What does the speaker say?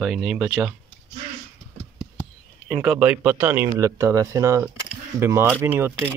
भाई नहीं बचा इनका भाई, पता नहीं लगता वैसे ना, बीमार भी नहीं होते।